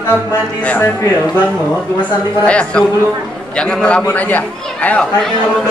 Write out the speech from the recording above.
Manis Refill Bango kemasan 520. Ayo, jangan ngelamun aja. Ayo. Hanya.